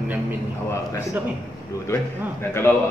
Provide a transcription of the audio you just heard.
Min awak rasa Sedap ni. Dua tu eh. Ha. Dan kalau